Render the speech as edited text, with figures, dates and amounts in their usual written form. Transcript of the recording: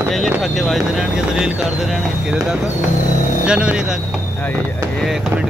ایہہ ٹھاکے وجدے رہن گے، ذلیل کردے رہن گے۔ کدوں تک؟ جنوری تک۔ ہاں، ایہہ 1 منٹ۔